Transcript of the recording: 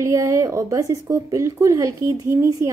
लिया है और बस इसको बिल्कुल हल्की धीमी सी।